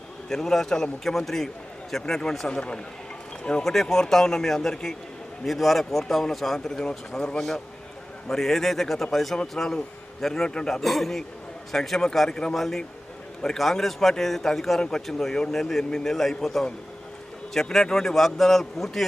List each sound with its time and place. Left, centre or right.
0.3 s a man's voice: centre
3.6 s a man's voice: centre
10.8 s a man's voice: centre
12.5 s a man's voice: centre